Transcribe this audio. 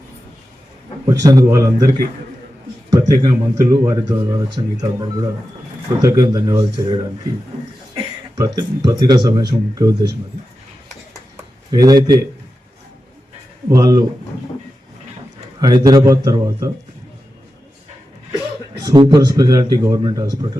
వచ్చినందుకు వాళ్ళందరికీ, ప్రత్యేకంగా మంత్రులు, వారి ద్వారా వచ్చిన మిగతా అందరూ కూడా కృతజ్ఞత ధన్యవాదాలు తెలియడానికి పత్రికా సమావేశం ముఖ్య ఉద్దేశం అది. ఏదైతే వాళ్ళు హైదరాబాద్ తర్వాత super speciality government hospital.